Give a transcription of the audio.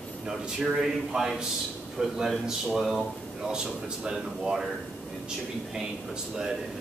You know, deteriorating pipes put lead in the soil. It also puts lead in the water, and chipping paint puts lead in the